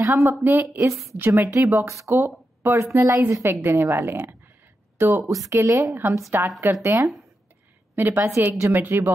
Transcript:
हम अपने इस ज्योमेट्री बॉक्स को पर्सनलाइज इफेक्ट देने वाले हैं, तो उसके लिए हम स्टार्ट करते हैं। मेरे पास ये एक ज्योमेट्री बॉक्स।